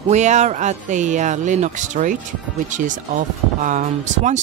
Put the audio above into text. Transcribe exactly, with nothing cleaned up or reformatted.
We are at the uh, Lennox Street, which is off um, Swan.